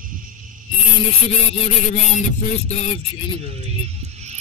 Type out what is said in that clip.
And it should be uploaded around the 1st of January.